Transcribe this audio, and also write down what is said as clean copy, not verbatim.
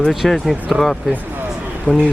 Величезні втрати поніс.